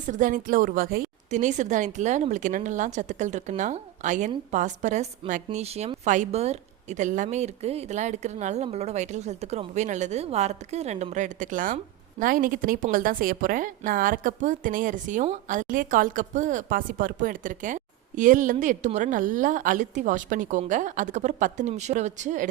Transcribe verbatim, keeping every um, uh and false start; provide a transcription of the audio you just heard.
சிறுதானியத்தில் ஒரு வகை. திணை சிறுதானியத்தில் நம்மளுக்கு என்னென்னலாம் சத்துக்கள் இருக்குன்னா iron, phosphorus, magnesium, fibre இதெல்லாமே இருக்குது. இதெல்லாம் எடுக்கிறதுனால நம்மளோட வைட்டல் ஹெல்த்துக்கு ரொம்பவே நல்லது. வாரத்துக்கு ரெண்டு முறை எடுத்துக்கலாம். நான் இன்றைக்கி திணை பொங்கல் தான் செய்ய போகிறேன். நான் அரை கப்பு திணை அரிசியும் அதுலேயே கால் கப்பு பாசிப்பருப்பும் எடுத்திருக்கேன். ஏழுலேருந்து எட்டு முறை நல்லா அழுத்தி வாஷ் பண்ணிக்கோங்க. அதுக்கப்புறம் பத்து நிமிஷம் வச்சு.